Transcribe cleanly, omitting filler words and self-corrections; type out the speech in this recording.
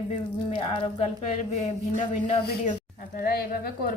আরব গালফের ভিন্ন ভিন্ন ভিডিও আপনারা এভাবে করবেন।